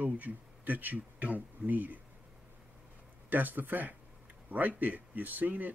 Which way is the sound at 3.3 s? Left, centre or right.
Right.